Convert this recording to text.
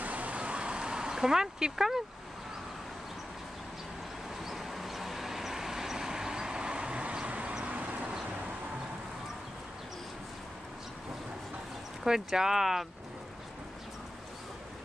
Come on, keep coming. Good job.